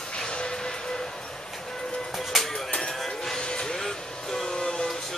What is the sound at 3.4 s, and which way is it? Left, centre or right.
Music, left.